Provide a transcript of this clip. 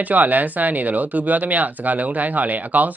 ကြွလန်းဆန်းနေသလိုသူပြောသမျှစကားလုံးတိုင်းဟာလည်းအကောင်း